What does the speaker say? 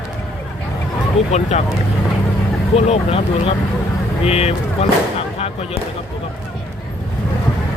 ผู้คนจาก ทั่วโลกนะครับดูนะครับ มีฝรั่งต่างชาติก็เยอะนะครับดูครับ